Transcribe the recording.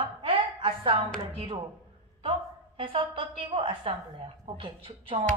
And assemble 뒤로 또 해서 또 뛰고 assemble요. 오케이.